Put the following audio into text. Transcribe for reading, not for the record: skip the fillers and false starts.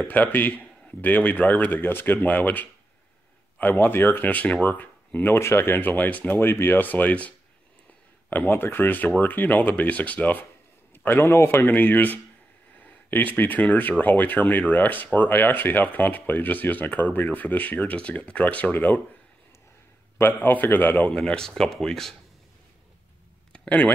A peppy daily driver that gets good mileage. I want the air conditioning to work. No check engine lights, no ABS lights. I want the cruise to work, you know, the basic stuff. I don't know if I'm going to use HB Tuners or Holley Terminator X, or I actually have contemplated just using a carburetor for this year just to get the truck sorted out. But I'll figure that out in the next couple weeks. Anyway.